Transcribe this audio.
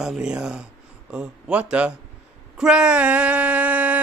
Oh, what the crap?